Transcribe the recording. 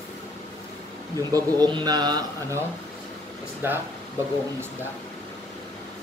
Yung bagoong na ano, isda, bagoong isda.